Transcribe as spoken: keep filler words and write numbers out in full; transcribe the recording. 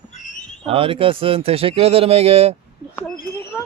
Harikasın. Teşekkür ederim Ege. Bir şey değil.